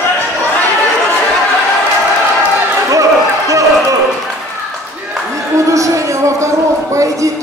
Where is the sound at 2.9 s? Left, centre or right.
Right.